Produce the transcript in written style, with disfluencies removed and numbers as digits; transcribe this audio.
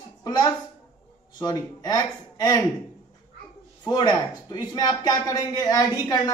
Plus sorry x and 4x। तो इसमें आप क्या करेंगे, ऐड ही करना।